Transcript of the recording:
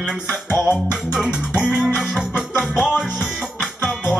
Опытом. У меня жопа-то больше, жопа-то.